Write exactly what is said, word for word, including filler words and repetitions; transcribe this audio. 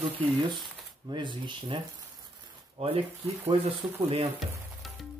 Do que isso não existe, né? Olha que coisa suculenta.